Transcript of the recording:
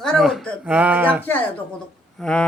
Karavut, Yakşehir'de okuduk. Ha.